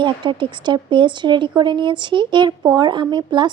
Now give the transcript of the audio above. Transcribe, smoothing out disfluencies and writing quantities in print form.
একটা texture paste ready করে নিয়েছি। এরপর আমি প্লাস